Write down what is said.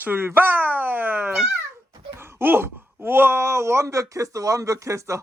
출발! 오! 우와, 완벽했어, 완벽했어.